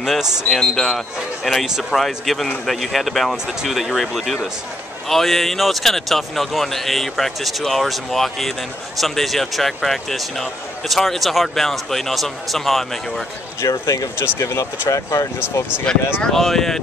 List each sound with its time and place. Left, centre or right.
0.0 s speech: centre
0.5 s a man's voice: centre
13.6 s speech: left
14.1 s speech: left
14.6 s speech: left
15.9 s a man's voice: centre